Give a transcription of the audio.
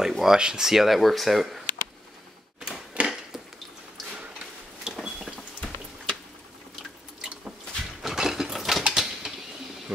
Light wash and see how that works out.